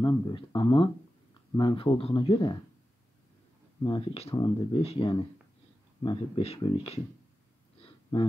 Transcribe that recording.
Böyükdür. Amma mənfi olduğuna görə mənfi 2,5, yəni mənfi 5 bölü 2. Mənfi.